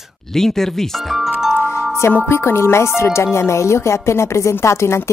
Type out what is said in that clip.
L'intervista. Siamo qui con il maestro Gianni Amelio che ha appena presentato in